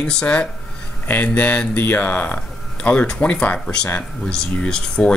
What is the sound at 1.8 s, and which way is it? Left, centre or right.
Speech, left.